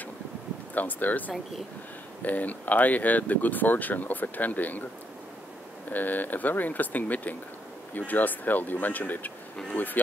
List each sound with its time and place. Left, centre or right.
0.7 s speech: left
5.9 s speech: left